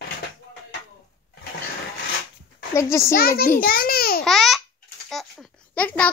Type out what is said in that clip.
Let's just see like this. Guys, I'm done it. Huh? Let's now.